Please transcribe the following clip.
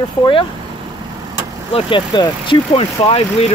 For you. Look at the 2.5 liter.